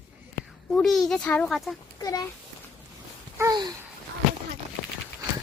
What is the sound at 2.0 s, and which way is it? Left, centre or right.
Speech, centre.